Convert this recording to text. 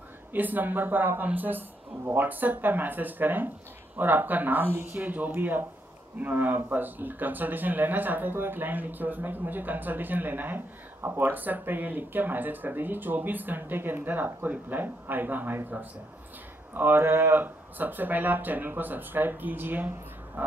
इस नंबर पर आप हमसे व्हाट्सएप पे मैसेज करें और आपका नाम लिखिए, जो भी आप कंसल्टेशन लेना चाहते हैं तो एक लाइन लिखिए उसमें कि मुझे कंसल्टेशन लेना है। आप व्हाट्सएप पे ये लिख के मैसेज कर दीजिए, 24 घंटे के अंदर आपको रिप्लाई आएगा हमारी तरफ से। और सबसे पहले आप चैनल को सब्सक्राइब कीजिए।